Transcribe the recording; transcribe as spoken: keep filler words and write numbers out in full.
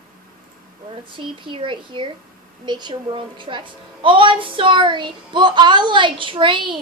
We're gonna T P right here. Make sure we're on the tracks. Oh, I'm sorry, but I like trains.